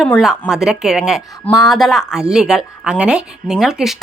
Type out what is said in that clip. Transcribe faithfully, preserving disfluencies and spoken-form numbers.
ഇഷ്ടമുള്ള മധുരക്കിഴങ്ങ്, മാതള അല്ലികൾ, അങ്ങനെ നിങ്ങൾക്കിഷ്ടം.